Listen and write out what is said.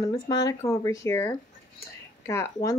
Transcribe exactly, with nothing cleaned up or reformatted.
With Monica over here. Got one.